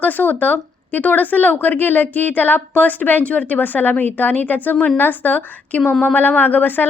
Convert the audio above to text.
कसं होतं की थोडंसं लवकर गेलं की त्याला फर्स्ट बेंचवरती बसायला मिळतं आणि त्याचं म्हणणं असतं की मम्मा, मला मागं बसायला.